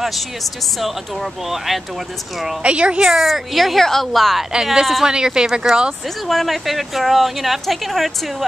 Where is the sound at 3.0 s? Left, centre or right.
Centre.